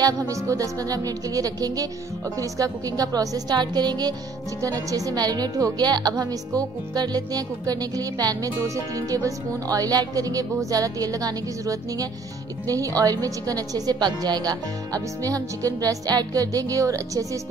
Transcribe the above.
अब हम इसको 10-15 मिनट के लिए रखेंगे और फिर इसका कुकिंग का प्रोसेस स्टार्ट करेंगे। चिकन अच्छे से मैरिनेट हो गया है। अब हम इसको कुक कर लेते हैं। कुक करने के लिए पैन में 2 से 3 tablespoon oil add करेंगे। बहुत ज़्यादा तेल लगाने की ज़रूरत नहीं है, इतने ही ऑयल में चिकन अच्छे से पक जाएगा। अब इसमें हम chicken breast add कर देंगे और अच्छे से इसको